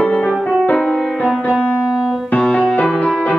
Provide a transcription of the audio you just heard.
(no speech)